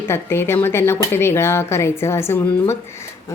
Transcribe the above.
येतात ते, त्यामुळे त्यांना कुठे वेगळा करायचं असं म्हणून मग.